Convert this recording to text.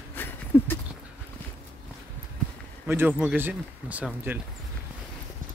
Мы идем в магазин, на самом деле.